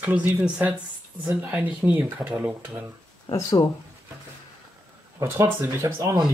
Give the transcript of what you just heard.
Exklusiven Sets sind eigentlich nie im Katalog drin. Ach so. Aber trotzdem, ich habe es auch noch nie.